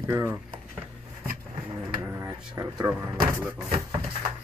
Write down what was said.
Go. And then I just gotta throw on like a little.